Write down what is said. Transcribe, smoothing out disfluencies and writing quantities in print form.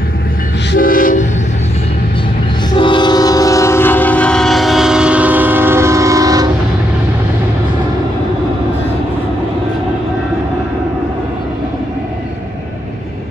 (no speech)